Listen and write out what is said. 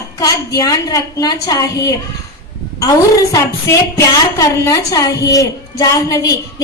का ध्यान रखना चाहिए और सबसे प्यार करना चाहिए। जाह्नवी।